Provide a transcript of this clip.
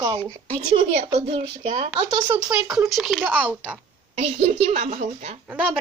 A gdzie moja poduszka? Oto są twoje kluczyki do auta. A ja nie mam auta. No dobra.